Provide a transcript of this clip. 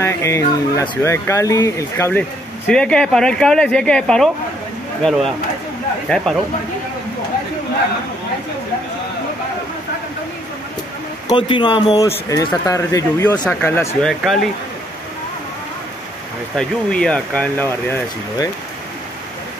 En la ciudad de Cali, el cable. ¿Sí ve que se paró el cable? ¿Sí ve que se paró? Véalo, vea. Ya se paró. Continuamos en esta tarde lluviosa acá en la ciudad de Cali. Esta lluvia acá en la barriada de Siloé.